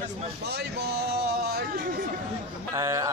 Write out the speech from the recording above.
Bye bye.